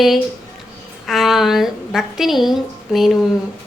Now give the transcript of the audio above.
ఆ భక్తిని నేను.